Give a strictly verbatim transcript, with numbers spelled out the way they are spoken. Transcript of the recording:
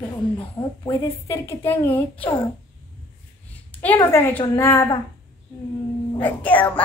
Pero no puede ser que te han hecho. Ellos no te han hecho nada. Mm.